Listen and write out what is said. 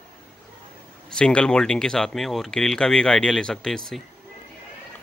Single moulting के साथ में। और ग्रिल का भी एक आइडिया ले सकते हैं इससे।